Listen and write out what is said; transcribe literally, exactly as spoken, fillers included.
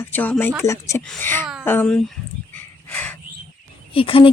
লাগছে, অমায়িক লাগছে। এখানে।